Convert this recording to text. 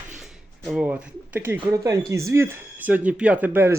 От. Такий коротенький звіт. Сьогодні 5 березня.